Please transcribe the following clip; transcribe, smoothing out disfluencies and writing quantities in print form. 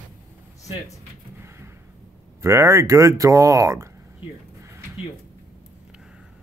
Sit. Very good dog. Here. Heel.